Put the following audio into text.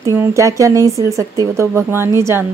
हूँ, क्या क्या नहीं सिल सकती वो तो भगवान ही जानता।